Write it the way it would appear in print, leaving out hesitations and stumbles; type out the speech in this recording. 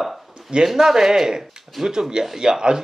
옛날에 이거 좀 아주.